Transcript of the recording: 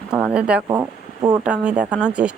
তোমাদের দেখো পুরোটা আমি দেখানোর চেষ্টা।